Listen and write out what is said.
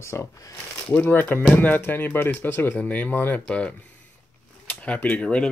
So wouldn't recommend that to anybody, especially with a name on it, but happy to get rid of